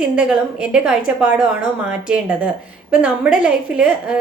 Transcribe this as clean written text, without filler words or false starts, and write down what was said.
ചിന്തകളും എന്റെ കാഴ്ചപ്പാടുമാണോ മാറ്റേണ്ടത്? ഇപ്പം നമ്മുടെ ലൈഫിൽ